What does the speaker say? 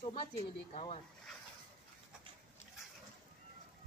Tomate eleka wana.